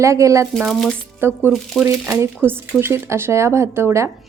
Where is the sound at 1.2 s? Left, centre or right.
Right.